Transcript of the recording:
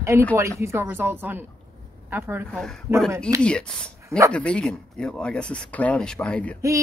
Anybody who's got results on our protocol. What an idiot. Nick the vegan. Yeah, I guess it's clownish behaviour. He